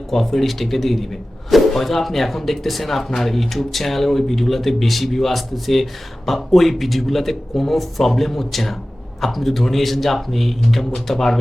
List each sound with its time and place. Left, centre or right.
0.1 s speech: centre